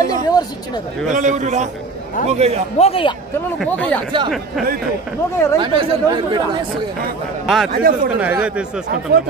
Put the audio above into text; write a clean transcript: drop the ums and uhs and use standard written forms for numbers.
Reverse ఇచ్చినారు. మోగయ్య పిల్లలు మోగయ్య మోగయ్య రైతు. తీసేసుకున్నా, ఇదే తీసేసుకుంటున్నా.